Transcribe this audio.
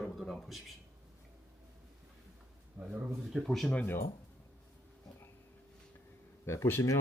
여러분들 한번 보십시오. 여러분들 이렇게 보시면요. 네, 보시면.